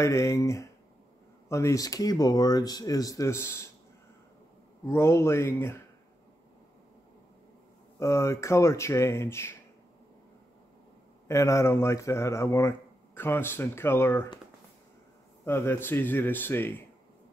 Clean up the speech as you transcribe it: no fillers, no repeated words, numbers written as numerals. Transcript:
Writing on these keyboards is this rolling color change, and I don't like that. I want a constant color that's easy to see.